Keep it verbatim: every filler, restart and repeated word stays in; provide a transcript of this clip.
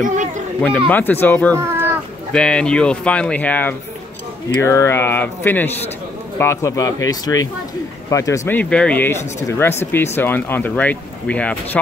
When the month is over, then you'll finally have your uh, finished baklava pastry. But there's many variations to the recipe. So on, on the right we have chocolate.